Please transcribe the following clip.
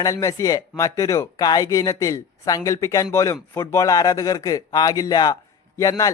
Lionel മെസ്സിയെ മറ്റൊരു കായിക ഇനത്തിൽ സങ്കല്പിക്കാൻ പോലും ഫുട്ബോൾ ആരാധകർക്ക് ആകില്ല. എന്നാൽ